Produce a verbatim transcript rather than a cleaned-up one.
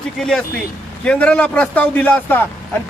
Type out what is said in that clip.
केली असती, केंद्राला प्रस्ताव दिला असता आणि.